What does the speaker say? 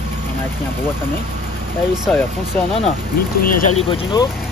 Uma marquinha boa também. É isso aí, ó. Funcionando, ó. Ventoinha já ligou de novo.